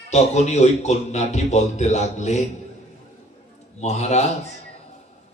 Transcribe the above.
তখনই ওই কন্যাটি বলতে লাগলেন, মহারাজ,